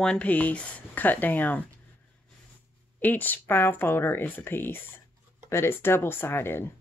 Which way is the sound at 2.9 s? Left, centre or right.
Left.